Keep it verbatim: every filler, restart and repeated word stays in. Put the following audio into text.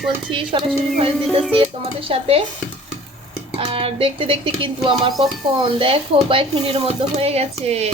বলছি, সরাসরি ভয়েস দিতেছি তোমাদের সাথে। আর দেখতে দেখতে কিন্তু আমার পপকর্ন দেখো কয়েক মিনিটের মধ্যে হয়ে গেছে।